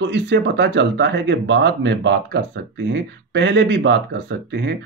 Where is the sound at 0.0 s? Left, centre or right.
Right.